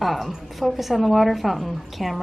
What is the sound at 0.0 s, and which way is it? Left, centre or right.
A woman's voice, centre.